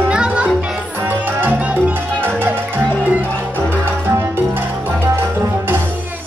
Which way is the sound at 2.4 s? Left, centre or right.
Right.